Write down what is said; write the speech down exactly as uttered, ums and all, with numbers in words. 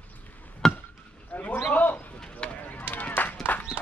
Attaboy, Cole.